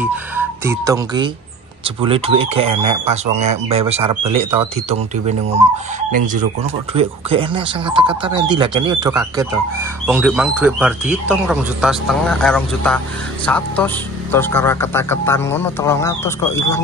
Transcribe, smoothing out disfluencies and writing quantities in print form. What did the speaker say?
Diitung ki jebule dhuwit gak enek. Pas wong mbae wis arep balik to, diitung dhewe ning jero kono kok dhuwitku gak enek sing kata-kata nanti lah kene udah kaget to. Wong ndek mang dhuwit bar diitung 2,5 juta, 2.100.000, terus karo ketan-ketan ngono 300 kok ilang.